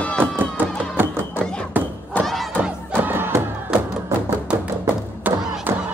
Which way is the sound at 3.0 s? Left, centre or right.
Right.